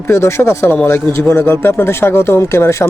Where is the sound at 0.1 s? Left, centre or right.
Left.